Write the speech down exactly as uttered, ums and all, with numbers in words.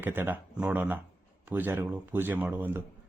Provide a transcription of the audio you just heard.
ತಡ, ನೋಡೋಣ ಪೂಜಾರಿಗಳು ಪೂಜೆ ಮಾಡುವ ಒಂದು.